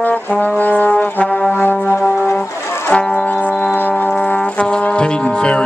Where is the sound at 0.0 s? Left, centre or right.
Left.